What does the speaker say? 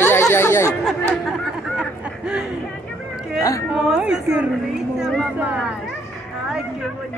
Ay, ay, ay. Qué hermosa sonrisa, mamá. Ay, qué bonito.